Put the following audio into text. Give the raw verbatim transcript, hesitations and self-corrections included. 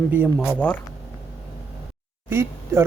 M B M ஆவார். B.